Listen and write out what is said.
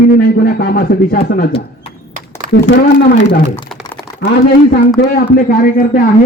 केली नाही कोण्या कामासाठी शासनाच्या, ते सर्वांना माहीत आहे. आजही सांगतोय, आपले कार्यकर्ते आहेत.